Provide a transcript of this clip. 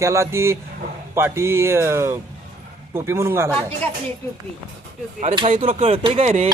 त्याला ती पाटी टोपी म्हणून घालायला. पाटी घातली, टोपी टोपी. अरे साई, तुला कळतंय काय रे?